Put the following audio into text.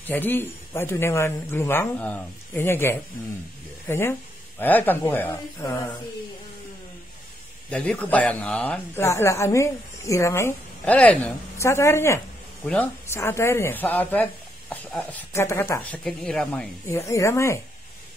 Jadi, waktu nengon gelombang, ini gap. Kayaknya? Ya, tangkuh ya. Jadi kebayangan. Lah anu irama. Lain. Saat akhirnya. Kune? Saat akhirnya. Saat akhir, kata-kata. Sekin irama. Irama.